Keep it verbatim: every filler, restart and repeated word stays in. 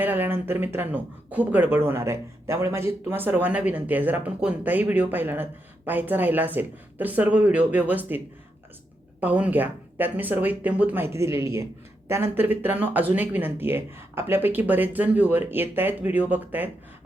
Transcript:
आल्यानंतर मित्रांनो खूप गडबड होणार आहे. त्यामुळे माझी तुम्हा सर्वांना विनंती आहे, जर आपण कोणताही व्हिडिओ पाहिला न पाहायचा राहिला असेल तर सर्व व्हिडिओ व्यवस्थित पाहून घ्या. त्यात मी सर्व इत्यंभूत माहिती दिलेली आहे. त्यानंतर मित्रांनो, अजून एक विनंती आहे. आपल्यापैकी बरेच जण व्ह्युअर येत आहेत, व्हिडिओ बघतायत.